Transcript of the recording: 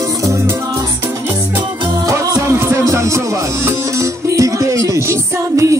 Choď sem, chcem tancovať. Ty kde ideš?